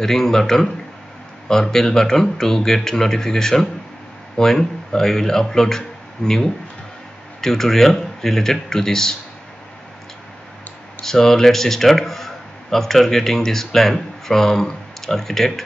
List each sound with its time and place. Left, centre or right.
0.0 s speech: centre
11.0 s speech: centre